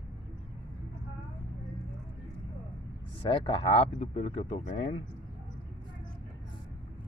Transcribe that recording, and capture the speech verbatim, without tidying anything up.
Seca rápido, pelo que eu tô vendo.